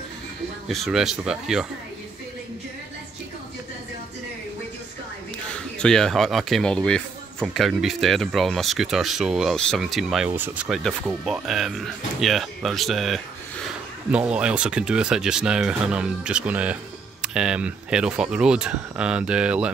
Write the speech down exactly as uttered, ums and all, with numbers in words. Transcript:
Here's the rest of it here. So yeah, I, I came all the way from Cowdenbeath to Edinburgh on my scooter, so that was seventeen miles. It was quite difficult, but um, yeah, there's uh, not a lot else I can do with it just now, and I'm just gonna um, head off up the road and uh, let